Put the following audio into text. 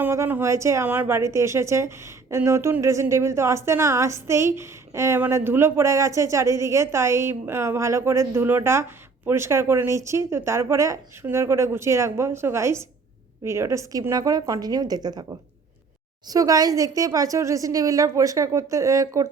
মতন হয়েছে আমার বাড়িতে এসেছে নতুন ড্রেসিং টেবিল। তো আসতে না আসতেই মানে ধুলো পড়ে গেছে চারিদিকে, তাই ভালো করে ধুলোটা পরিষ্কার করে নিচ্ছি। তো তারপরে সুন্দর করে গুছিয়ে রাখবো। সো গাইস, ভিডিওটা স্কিপ না করে কন্টিনিউ দেখতে থাকো। সো গাইস, দেখতেই পাচ্ছ ড্রেসিং টেবিলটা পরিষ্কার করতে করতে।